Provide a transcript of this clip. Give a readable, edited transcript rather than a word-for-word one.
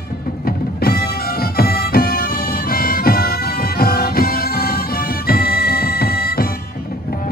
(no speech)